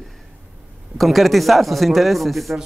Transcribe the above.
Concretizar sus intereses.